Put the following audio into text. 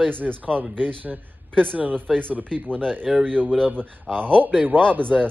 Face of his congregation, pissing in the face of the people in that area or whatever. I hope they rob his ass.